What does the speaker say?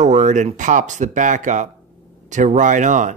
Forward and pops the back up to ride on.